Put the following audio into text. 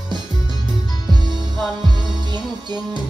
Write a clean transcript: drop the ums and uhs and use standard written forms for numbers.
Thân chiến chinh.